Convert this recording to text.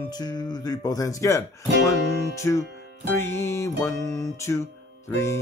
2, 3. Both hands again. 1, 2, 3, 1, 2, 3.